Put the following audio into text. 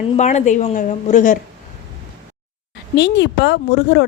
அன்பான தெய்வங்க முருகர். நீங்கள் இப்போ முருகரோட.